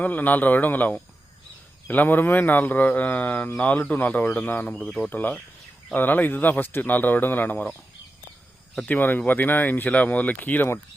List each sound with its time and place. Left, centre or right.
0.0 s a man's voice: left
8.9 s a man's voice: left